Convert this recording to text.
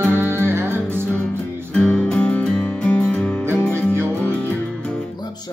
And so please love them with your youth.